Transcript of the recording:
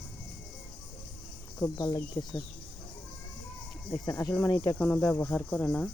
খুব ভালো লাগতেছে। দেখছেন, আসলে মানে এটা কোনো ব্যবহার করে না।